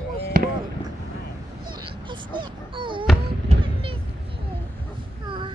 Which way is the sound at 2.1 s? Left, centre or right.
Right.